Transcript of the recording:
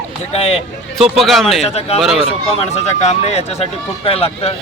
हे काय सोपं काम नाही. माणसाचं काम. सोपं माणसाचं काम नाही. याच्यासाठी खूप काय लागतं.